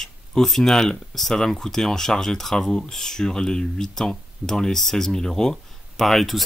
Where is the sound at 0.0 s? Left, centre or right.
Centre.